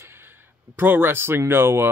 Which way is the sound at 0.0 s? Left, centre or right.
Right.